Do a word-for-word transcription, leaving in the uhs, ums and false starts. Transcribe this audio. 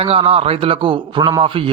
తెలంగాణ రైతులకు రుణమాఫీ.